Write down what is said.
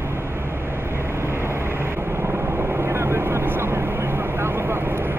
You know, they're trying to sell me a for $1,000.